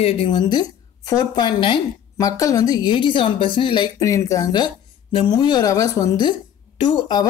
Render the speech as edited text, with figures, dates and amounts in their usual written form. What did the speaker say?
Rating வந்து 4.9. மக்கள் வந்து 87% லைக் பண்ணியிருக்காங்க. இந்த மூவியோட ஹவர்ஸ் வந்து 2 hours.